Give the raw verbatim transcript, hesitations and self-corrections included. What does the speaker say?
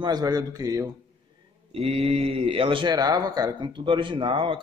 Mais velha do que eu. E ela gerava, cara, com tudo original.